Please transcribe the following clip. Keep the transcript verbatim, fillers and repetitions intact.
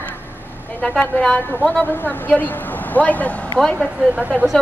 中村智信さんよりご挨拶、ご挨拶またご紹